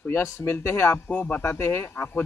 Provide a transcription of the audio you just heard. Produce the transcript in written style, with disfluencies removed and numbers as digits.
तो यस, मिलते हैं, आपको बताते हैं आंखों।